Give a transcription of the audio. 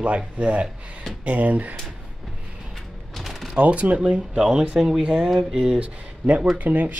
Like that. And ultimately, the only thing we have is network connection.